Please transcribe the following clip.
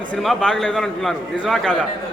Cinema బాగలేదని అంటున్నారు, నిజమా కాదా?